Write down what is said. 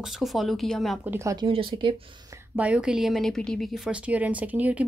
Books को follow किया, मैं आपको दिखाती हूँ। जैसे कि बायो के लिए मैंने पीटीबी की first year and second year की।